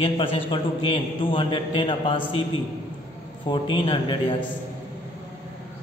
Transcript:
Gain percent equal to gain 210 upon CP 1400 x।